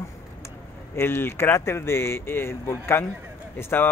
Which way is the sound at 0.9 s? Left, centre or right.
Left.